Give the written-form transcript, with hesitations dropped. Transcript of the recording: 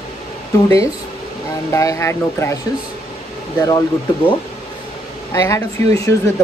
2 days and I had no crashes. They're all good to go. I had a few issues with the